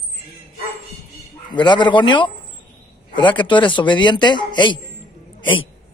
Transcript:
¿Verdad, Bergonio? ¿Verdad que tú eres obediente? ¡Ey! ¡Ey!